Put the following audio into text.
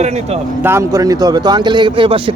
নিতে হবে। দাম করে নিতে হবে। তো আঙ্কেল, এবার।